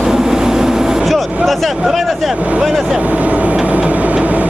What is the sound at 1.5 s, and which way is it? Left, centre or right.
Speech, centre.